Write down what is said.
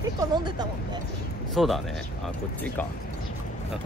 結構飲んでたもんね。そうだね。あ、こっちか。